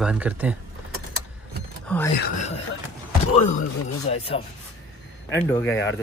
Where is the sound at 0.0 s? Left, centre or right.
Centre.